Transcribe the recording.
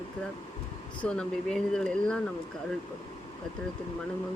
இருக்கிறார். ஸோ நம்முடைய வேண்டுதல்கள் எல்லாம் நமக்கு அருள்படும். கர்த்தரிடத்தில் மனம்.